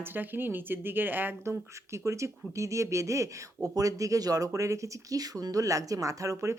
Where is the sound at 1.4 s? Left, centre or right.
Right.